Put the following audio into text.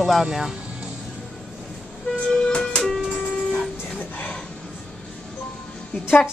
Loud now. God damn it. He texted.